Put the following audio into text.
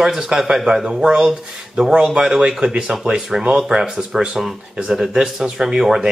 Swords is clarified by the World. The World, by the way, could be someplace remote. Perhaps this person is at a distance from you, or they